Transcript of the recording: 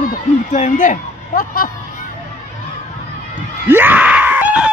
Dokni gita yang de.